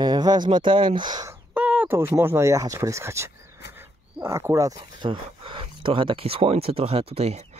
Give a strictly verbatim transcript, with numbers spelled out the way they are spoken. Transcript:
Wezmę ten, no to już można jechać, pryskać. Akurat trochę takie słońce, trochę tutaj.